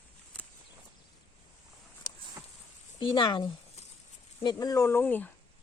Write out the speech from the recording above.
ปีหน้านี่ เม็ดมันหล่นลงนี่